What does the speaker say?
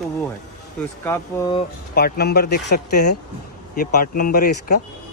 तो वो है। तो इसका आप पार्ट नंबर देख सकते हैं, ये पार्ट नंबर है इसका।